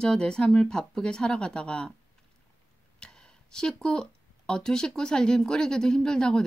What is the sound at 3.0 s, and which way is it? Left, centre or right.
Speech, centre.